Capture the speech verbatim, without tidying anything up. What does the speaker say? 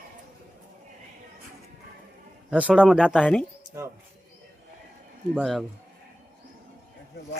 રસોડામાં દાતા હે નહીં? બરાબર.